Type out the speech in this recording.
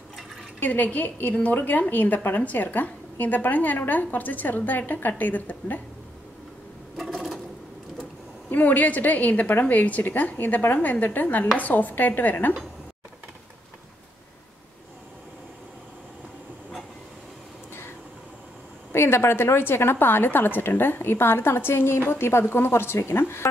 ഇതിലേക്ക് 200 ഗ്രാം ഈന്തപ്പഴം ചേർക്കാം. ഈന്തപ്പഴം ഞാനിവിടെ കുറച്ച് ചെറുതായിട്ട് കട്ട് ചെയ്തെടുത്തിട്ടുണ്ട്. ഈ മൂടി വെച്ചിട്ട് ഈന്തപ്പഴം വേവിച്ചെടുക്കുക. ഈന്തപ്പഴം വെന്തിട്ട് നല്ല സോഫ്റ്റായിട്ട് വരണം. ഇപ്പോൾ ഈന്തപ്പഴത്തിൽ ഒഴിച്ചേക്കണ പാല് തിളച്ചിട്ടുണ്ട്. ഈ പാല് തിളച്ച് കഴിഞ്ഞ് കഴിയുമ്പോൾ തീ പതുക്കെ ഒന്ന് കുറച്ച് വെക്കണം.